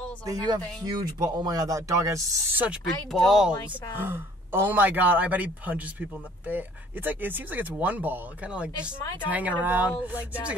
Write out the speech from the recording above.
You have huge balls. Oh my god, that dog has such big balls. I don't like that. Oh my god, I bet he punches people in the face. It's like, it seems like it's one ball. Kind of like just it's hanging around. Like seems like